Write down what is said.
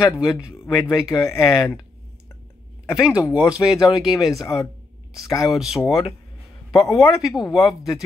Had Wind Waker, and I think the worst rated Zelda game is Skyward Sword. But a lot of people love the